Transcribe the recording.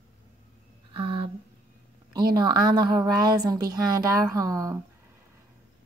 You know, on the horizon behind our home.